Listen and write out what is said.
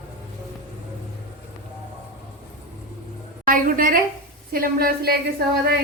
Hi കൂട്ടുകാരെ, സിലം ബ്ലോസിലേക്ക് സ്വാഗതം.